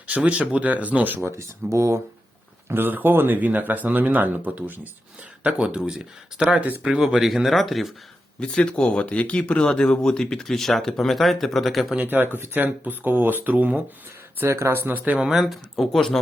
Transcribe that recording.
Швидше буде зношуватись, бо розрахований він якраз на номінальну потужність. Так от, друзі, старайтесь при виборі генераторів відслідковувати, які прилади ви будете підключати. Пам'ятайте про таке поняття, як коефіцієнт пускового струму. Це якраз на той момент у кожного.